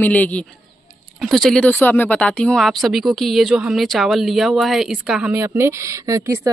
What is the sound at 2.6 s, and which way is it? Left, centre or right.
A woman's voice, centre.